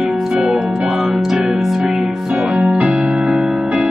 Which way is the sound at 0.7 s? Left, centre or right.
Centre.